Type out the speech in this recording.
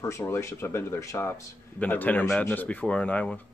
Personal relationships. I've been to their shops. You've been to Tenor Madness before in Iowa?